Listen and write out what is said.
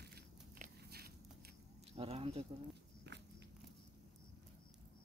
आराम से करो।